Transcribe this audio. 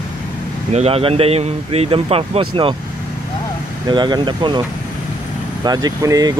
Nagaganda yung Freedom Park, boss, no? Nagaganda po, no? Project po ni